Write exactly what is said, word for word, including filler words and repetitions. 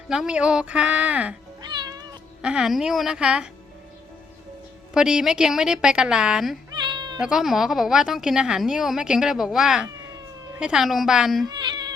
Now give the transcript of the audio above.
น้องมีโอค่ะ อาหารนิ่วนะคะ พอดีแม่เกียงไม่ได้ไปกับหลาน แล้วก็หมอเขาบอกว่าต้องกินอาหารนิ่วแม่เกียงก็เลยบอกว่า ให้ทางโรงพยาบาล